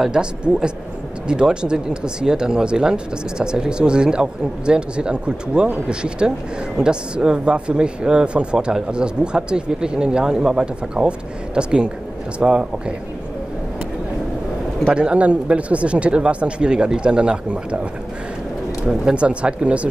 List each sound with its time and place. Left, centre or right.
0.0 s speech: centre
15.0 s speech: right
18.9 s speech: centre